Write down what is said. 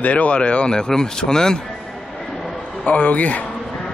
내려가래요. 네, 그럼 저는 여기.